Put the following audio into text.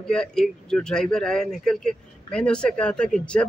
गया। एक जो ड्राइवर आया निकल के, मैंने उससे कहा था कि जब।